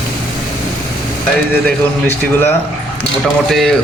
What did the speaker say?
এই যে দেখুন মিষ্টিগুলা মোটামুটি।